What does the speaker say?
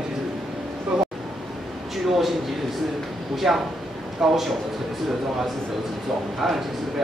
其实会聚落性其实是不像高雄的城市的状态是格子状，台南其实非常。